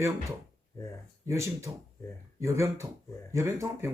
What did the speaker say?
요영통, 예. 여심통, 예. 여병통. 예. 여병통은 병.